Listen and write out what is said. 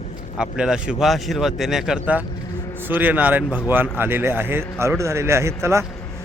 आपल्याला शुभ आशीर्वाद देण्याकरता सूर्यनारायण भगवान आलेले आहेत, आरूढ झालेले आहेत. चला.